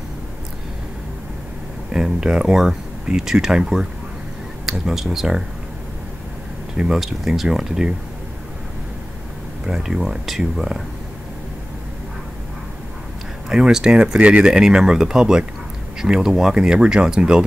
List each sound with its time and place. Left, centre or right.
1.9 s speech: centre
4.9 s speech: centre
6.9 s speech: centre
9.7 s speech: centre
13.5 s speech: centre